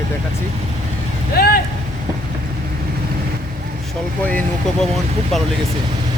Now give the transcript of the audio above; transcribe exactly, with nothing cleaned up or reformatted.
দেখাচ্ছি। স্বল্প এই নৌকো ভ্রমণ খুব ভালো লেগেছে।